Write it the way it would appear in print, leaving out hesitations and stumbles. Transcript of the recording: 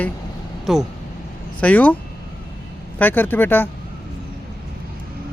तो सयू काय करते बेटा?